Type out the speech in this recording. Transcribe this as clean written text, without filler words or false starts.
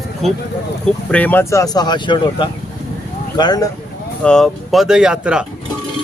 खूप खूप प्रेमाचा असा हा क्षण होता, कारण पदयात्रा.